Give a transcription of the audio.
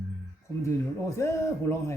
Khom dui lo o se hu long hai.